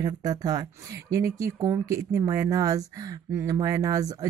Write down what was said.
रखता था। यानी कि कौम के इतने मायानाज।